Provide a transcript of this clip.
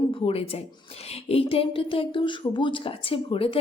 ভরে যায়। এই টাইমটা তো একদম সবুজ গাছে ভরে থাকে।